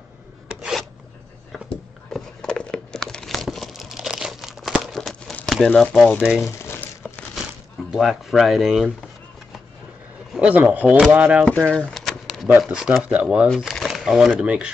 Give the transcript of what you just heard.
Been up all day, Black Friday. Wasn't a whole lot out there, but the stuff that was, I wanted to make sure.